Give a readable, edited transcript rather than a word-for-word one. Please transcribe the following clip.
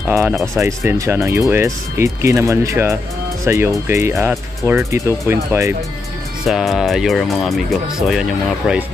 Naka size 10 siya ng US, 8K naman siya sa UK at 42.5 sa Euro mga amigo. So ayan yung mga price.